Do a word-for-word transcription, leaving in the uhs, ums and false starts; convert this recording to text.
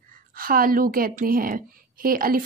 खालू कहते हैं। हे अलिफ।